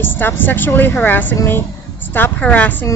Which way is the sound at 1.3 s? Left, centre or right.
Left.